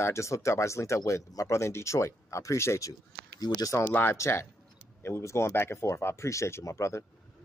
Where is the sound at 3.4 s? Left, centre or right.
Left.